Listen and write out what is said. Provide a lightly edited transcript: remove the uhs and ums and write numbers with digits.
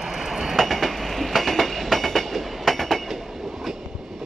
(no speech)